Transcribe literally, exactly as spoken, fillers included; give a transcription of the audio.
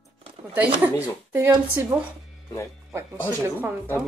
T'as eu... Maison. T'as eu un petit bon. Ouais. Ouais, donc oh, je le prends en même temps.